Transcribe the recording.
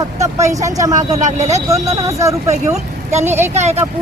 फक्त पैशांच्या मागं लागलेले आहेत. 2-2 हजार रुपये घेऊन त्यांनी एका एका.